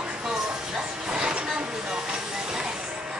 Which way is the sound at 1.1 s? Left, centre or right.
Right.